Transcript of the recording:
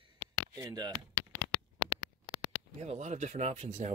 And we have a lot of different options now.